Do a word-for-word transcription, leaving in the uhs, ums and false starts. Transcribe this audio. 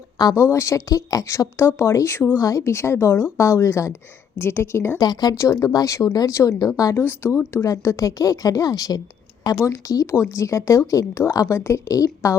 অমাবস্যার ঠিক এক সপ্তাহ পরেই শুরু হয় বিশাল বড় বাউল গান, যেটা কিনা দেখার জন্য বা শোনার জন্য মানুষ দূর দূরান্ত থেকে এখানে আসেন। এমনকি পঞ্জিকাতেও কিন্তু আমাদের এই বাউল।